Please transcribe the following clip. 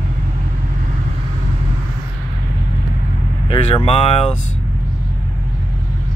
There's your miles.